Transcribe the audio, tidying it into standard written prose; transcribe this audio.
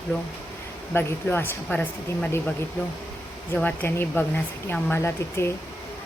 बघितलो, अशा परिस्थितीमध्ये बघितलो, जेव्हा त्यांनी बघण्यासाठी आम्हाला तिथे.